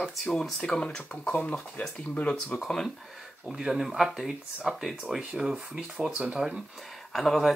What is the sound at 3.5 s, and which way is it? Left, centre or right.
Speech, centre.